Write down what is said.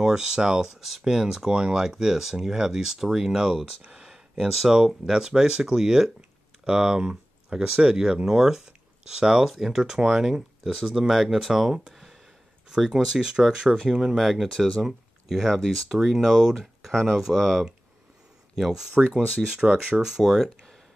North-south spins going like this, and you have these three nodes. And so that's basically it. Like I said, you have north, south intertwining. This is the magnetome. Frequency structure of human magnetism. You have these three node kind of frequency structure for it.